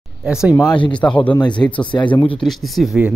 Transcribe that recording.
Essa imagem que está rodando nas redes sociais é muito triste de se ver.